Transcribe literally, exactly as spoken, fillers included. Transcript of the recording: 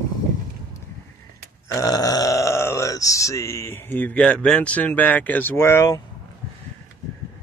Uh, let's see. You've got vents in back as well.